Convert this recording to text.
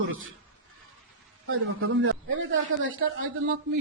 Hadi bakalım. Evet arkadaşlar, aydınlatma.